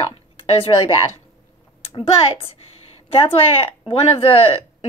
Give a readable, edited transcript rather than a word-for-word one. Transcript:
It was really bad. But that's why one of the